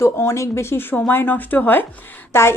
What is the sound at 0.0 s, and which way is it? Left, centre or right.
A woman's voice, left.